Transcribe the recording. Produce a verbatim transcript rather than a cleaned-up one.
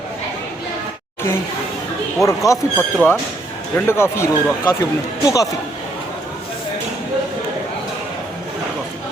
Okay, ஒரு coffee பத்து ரூபா, ரெண்டு காஃபி இருபது ரூபா. காஃபி அப்படின்னு டூ காஃபி.